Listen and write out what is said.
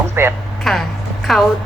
28 ค่ะ เขา